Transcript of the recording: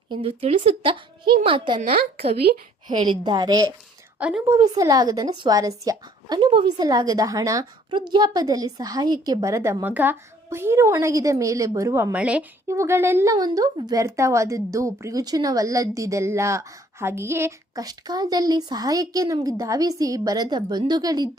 ಎಂದು ತಿಳಿಸುತ್ತಾ ಈ ಮಾತನ್ನು ಕವಿ ಹೇಳಿದ್ದಾರೆ. ಅನುಭವಿಸಲಾಗದನ ಸ್ವಾರಸ್ಯ. ಅನುಭವಿಸಲಾಗದ ಹಣ, ವೃದ್ಧಾಪ್ಯದಲ್ಲಿ ಸಹಾಯಕ್ಕೆ ಬರದ ಮಗ, ಪೈರು ಒಣಗಿದ ಮೇಲೆ ಬರುವ ಮಳೆ, ಇವುಗಳೆಲ್ಲ ಒಂದು ವ್ಯರ್ಥವಾದದ್ದು, ಪ್ರಯೋಜನವಲ್ಲದ್ದಿದೆಲ್ಲ. ಹಾಗೆಯೇ ಕಷ್ಟಕಾಲದಲ್ಲಿ ಸಹಾಯಕ್ಕೆ ನಮಗೆ ಧಾವಿಸಿ ಬರದ ಬಂಧುಗಳಿದ್ದು.